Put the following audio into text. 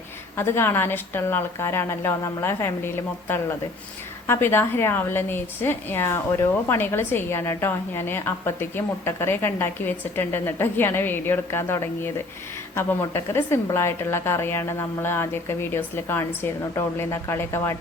അത് കാണാൻ ഇഷ്ടമുള്ള ആൾക്കാരാണല്ലോ നമ്മളെ ഫാമിലിയിൽ മൊത്തം ഉള്ളത്. അപ്പോൾ ഇതാ രാവിലെ നീച്ച് ഞാൻ ഓരോ പണികൾ ചെയ്യാണ് കേട്ടോ. ഞാൻ അപ്പത്തേക്ക് മുട്ടക്കറിയൊക്കെ ഉണ്ടാക്കി വെച്ചിട്ടുണ്ട്. എന്നിട്ടൊക്കെയാണ് വീഡിയോ എടുക്കാൻ തുടങ്ങിയത്. അപ്പോൾ മുട്ടക്കറി സിമ്പിളായിട്ടുള്ള കറിയാണ്. നമ്മൾ ആദ്യമൊക്കെ വീഡിയോസിൽ കാണിച്ചിരുന്നു കേട്ടോ. ഉള്ളിയും തക്കാളിയൊക്കെ.